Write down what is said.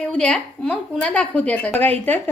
येऊ द्या, मग पुन्हा दाखवते. आता बघा इथं.